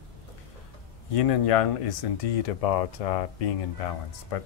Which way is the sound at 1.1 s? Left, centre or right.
Left.